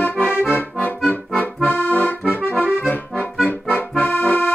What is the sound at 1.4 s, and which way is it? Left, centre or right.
Accordion, left.